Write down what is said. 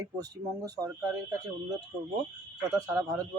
পশ্চিমবঙ্গ সরকারের কাছে অনুরোধ করব তথা সারা ভারতবর্ষ।